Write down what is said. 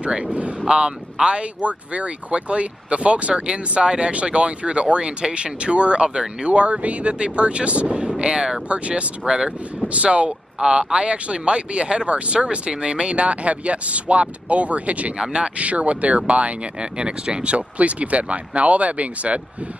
I worked very quickly. The folks are inside actually going through the orientation tour of their new RV that they purchased, or purchased rather. So I actually might be ahead of our service team. They may not have yet swapped over hitching. I'm not sure what they're buying in exchange, so please keep that in mind. Now, all that being said,